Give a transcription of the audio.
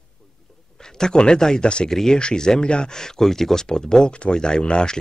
Tako ne daj da se griješi zemlja koju ti Gospod Bog tvoj daje u nasljeđe.